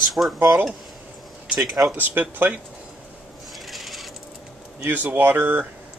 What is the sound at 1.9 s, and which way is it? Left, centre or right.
Speech, right.